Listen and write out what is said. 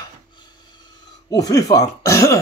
Åh, fy fan!